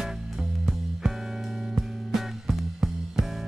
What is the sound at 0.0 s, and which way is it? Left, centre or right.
Music, centre.